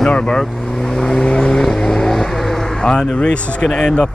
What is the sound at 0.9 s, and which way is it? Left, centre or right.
Vehicle, centre.